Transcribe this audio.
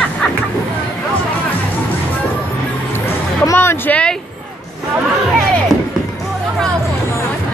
Come on, Jay.